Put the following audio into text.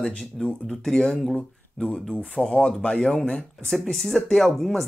Do triângulo, do forró, do baião, né? Você precisa ter algumas